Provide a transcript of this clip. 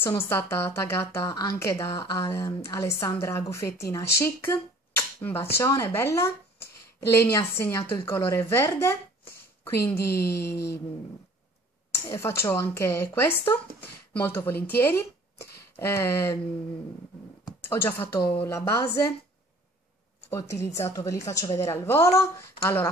Sono stata taggata anche da Alessandra Gufettina Chic, un bacione, bella. Lei mi ha assegnato il colore verde, quindi faccio anche questo molto volentieri. Ho già fatto la base, ho utilizzato, ve li faccio vedere al volo. Allora,